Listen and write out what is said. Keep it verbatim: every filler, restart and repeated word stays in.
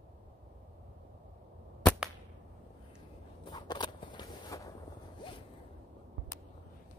(no speech)